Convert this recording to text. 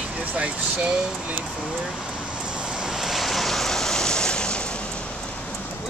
Is like so lean forward.